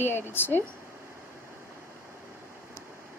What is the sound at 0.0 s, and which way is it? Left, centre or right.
Speech, left.